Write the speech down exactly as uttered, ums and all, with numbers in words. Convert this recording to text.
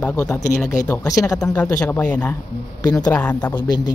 Bago natin ilagay ito. Kasi nakatanggal to siya, kabayan, ha. Pinutrahan tapos blending.